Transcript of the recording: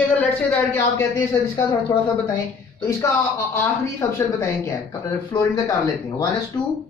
अगर let's say that कि आप कहते हैं सर इसका थोड़ा थोड़ा सा बताएं, तो इसका आखिरी सबशेल बताएं क्या है, फ्लोरीन का कर लेते हैं 1s2।